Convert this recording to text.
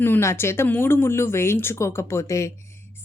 నువ్వు నా చేత మూడు ముళ్ళు వేయించుకోకపోతే.